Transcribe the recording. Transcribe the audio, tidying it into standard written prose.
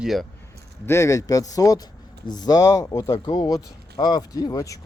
Є 9500 за отаку от автівочку.